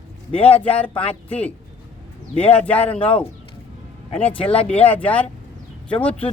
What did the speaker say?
2005થી 2009 અને છેલ્લા 2014 સુધી.